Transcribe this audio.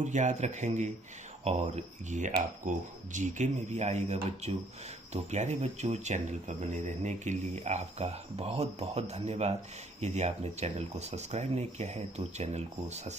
याद रखेंगे और ये आपको जीके में भी आएगा बच्चों। तो प्यारे बच्चों, चैनल पर बने रहने के लिए आपका बहुत बहुत धन्यवाद। यदि आपने चैनल को सब्सक्राइब नहीं किया है तो चैनल को।